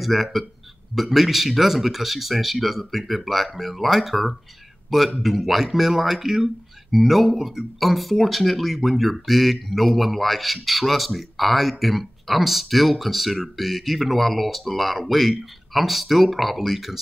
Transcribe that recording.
That, but maybe she doesn't, because she's saying she doesn't think that black men like her. But do white men like you? No, unfortunately, when you're big, no one likes you. Trust me, I'm still considered big. Even though I lost a lot of weight, I'm still probably